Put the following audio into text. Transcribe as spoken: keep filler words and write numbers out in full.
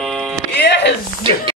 Yes!